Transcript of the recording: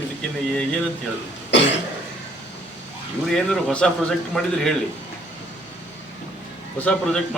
ಇದಕ್ಕಿನ್ನ ಏನಂತ ಹೇಳೋದು? ಇವ್ರು ಏನಾದ್ರು ಹೊಸ ಪ್ರಾಜೆಕ್ಟ್ ಮಾಡಿದ್ರೆ ಹೇಳಿ, ಹೊಸ ಪ್ರಾಜೆಕ್ಟ್.